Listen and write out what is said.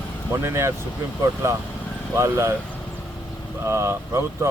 మొన్ననే సుప్రీంకోర్టులో వాళ్ళ ప్రభుత్వ.